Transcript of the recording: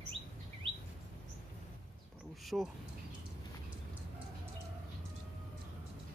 Perusuh.